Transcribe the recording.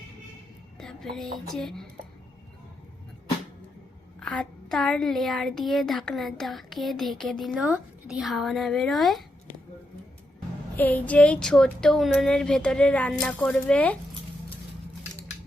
তারপরে এই যে আত্মার লেয়ার দিয়ে ঢাকনাটাকে ঢেকে দিল, যদি হাওয়া না বেরোয়। এই যে এই ছোট্ট উনুনের ভেতরে রান্না করবে।